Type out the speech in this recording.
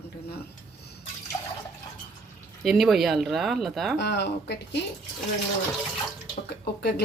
ఎన్ని పోయాలరా లత? ఒకటికి రెండు, ఒక.